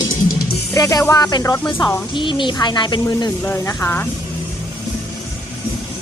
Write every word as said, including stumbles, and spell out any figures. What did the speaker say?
เรียกได้ว่าเป็นรถมือสองที่มีภายในเป็นมือหนึ่งเลยนะคะ